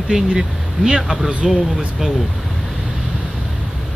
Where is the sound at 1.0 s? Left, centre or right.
Centre.